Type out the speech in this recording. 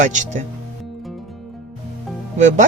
Бачите? Ви